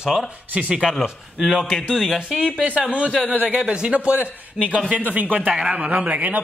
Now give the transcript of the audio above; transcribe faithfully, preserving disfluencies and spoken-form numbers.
Sí, sí, Carlos, lo que tú digas, sí, pesa mucho, no sé qué, pero si no puedes ni con ciento cincuenta gramos, hombre, que no.